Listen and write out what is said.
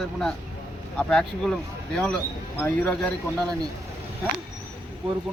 తరపున ఆ ప్రేక్షకులు దేవుళ్ళు మా హీరో గారికి ఉండాలని కోరుకుంటున్నాను.